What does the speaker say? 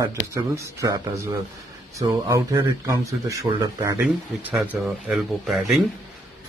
Adjustable strap as well. So out here it comes with a shoulder padding, it has a elbow padding.